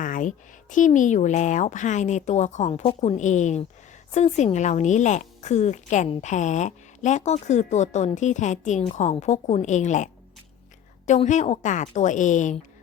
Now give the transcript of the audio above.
ายที่มีอยู่แล้วภายในตัวของพวกคุณเอง ซึ่งสิ่งเหล่านี้แหละคือแก่นแท้ และก็คือตัวตนที่แท้จริงของพวกคุณเองแหละ จงให้โอกาสตัวเอง